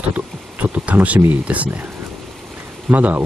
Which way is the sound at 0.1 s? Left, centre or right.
Right.